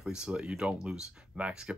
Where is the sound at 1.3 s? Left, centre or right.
Right.